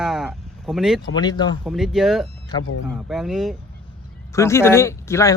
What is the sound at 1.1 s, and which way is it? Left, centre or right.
Speech, centre.